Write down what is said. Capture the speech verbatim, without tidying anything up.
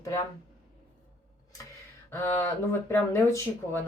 Прям, е, ну от прям неочікувано.